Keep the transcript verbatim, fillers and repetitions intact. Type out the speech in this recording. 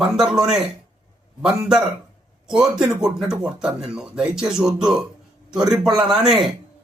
బందర్లోనే బందర్ కోతిని కొట్టినట్టు కొడతారు నిన్ను. దయచేసి వద్దు తొర్రిపళ్ళ నానే.